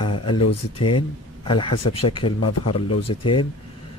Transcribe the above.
اللوزتين على حسب شكل مظهر اللوزتين.